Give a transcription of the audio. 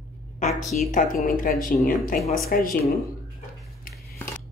Aqui, tá? Tem uma entradinha, tá enroscadinho.